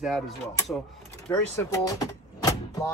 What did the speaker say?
That as well. So very simple.